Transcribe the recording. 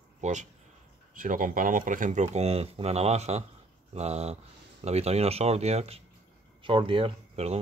Pues si lo comparamos, por ejemplo, con una navaja, la Victorinox Soldier, perdón.